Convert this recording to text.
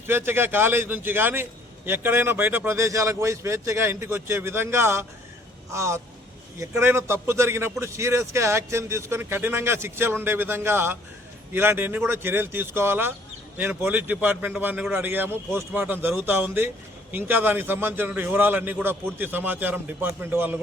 స్వేచ్ఛగా కాలేజ్ నుంచి కానీ ఎక్కడైనా బయట ప్రదేశాలకు పోయి స్వేచ్ఛగా ఇంటికి వచ్చే విధంగా ఎక్కడైనా తప్పు జరిగినప్పుడు సీరియస్గా యాక్షన్ తీసుకొని కఠినంగా శిక్షలు ఉండే విధంగా ఇలాంటివన్నీ కూడా చర్యలు తీసుకోవాలా. నేను పోలీస్ డిపార్ట్మెంట్ వారిని కూడా అడిగాము. పోస్ట్ మార్టం జరుగుతూ ఉంది. ఇంకా దానికి సంబంధించిన వివరాలన్నీ కూడా పూర్తి సమాచారం డిపార్ట్మెంట్ వాళ్ళు.